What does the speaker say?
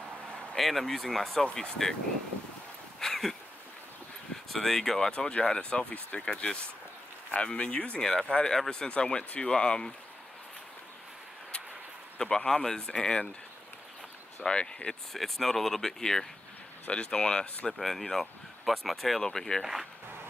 And I'm using my selfie stick. So there you go. I told you I had a selfie stick. I just haven't been using it. I've had it ever since I went to the Bahamas, and sorry, it snowed a little bit here, so I just don't want to slip and, you know, bust my tail over here.